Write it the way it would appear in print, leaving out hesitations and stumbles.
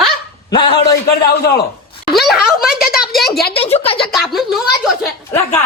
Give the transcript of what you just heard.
ના હડો, ઈ કરી આવું ચાલો. મને હાવ મન જતા આપણે ઘેર જઈને શું કરશે? કાપનું નોવા જોશે. અલા.